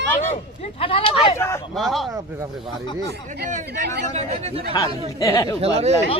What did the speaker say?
বাপরে বাপরে, বাড়ি রে। খেলা রে।